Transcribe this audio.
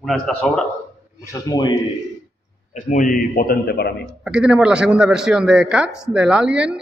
Una de estas obras, pues es muy potente para mí. Aquí tenemos la segunda versión de Cats, del Alien.